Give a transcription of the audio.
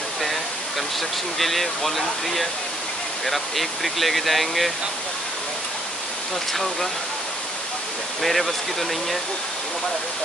सकते हैं कंस्ट्रक्शन के लिए वॉलंटरी है। अगर आप एक ब्रिक लेके जाएंगे तो अच्छा होगा, मेरे बस की तो नहीं है।